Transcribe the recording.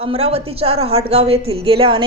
अमरावतीच्या रहाटगाव येथील गेल्या अनेक.